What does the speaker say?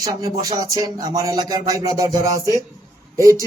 সামনে বসা আছেন আমার এলাকার ভাই ব্রাদার যারা আছে, এই।